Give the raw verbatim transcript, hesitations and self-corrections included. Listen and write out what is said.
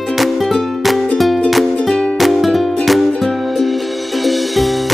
(no speech)